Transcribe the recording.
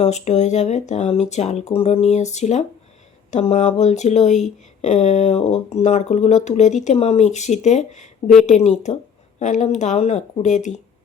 নষ্ট হয়ে যাবে। তা আমি চাল কুমড়ো নিয়ে এসেছিলাম। তা মা বলছিল ওই ও নারকোলগুলো তুলে দিতে, মা মিক্সিতে বেটে নিত। আমি বললাম দাও না কুড়ে দিই।